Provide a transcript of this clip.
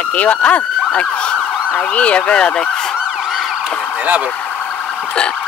Aquí va. Ah, aquí, espérate. Nena, pero.